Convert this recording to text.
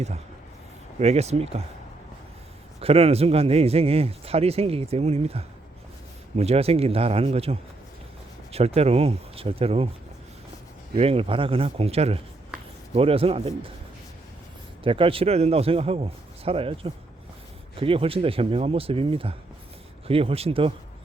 왜겠습니까? 그러는 순간 내 인생에 탈이 생기기 때문입니다. 문제가 생긴다라는 거죠. 절대로 절대로 유행을 바라거나 공짜를 노려서는 안 됩니다. 대가를 치러야 된다고 생각하고 살아야죠. 그게 훨씬 더 현명한 모습입니다. 그게 훨씬 더